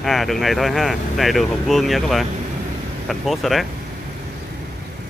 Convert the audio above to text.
À, đường này thôi ha. Này đường Hùng Vương nha các bạn, thành phố Sa Đéc.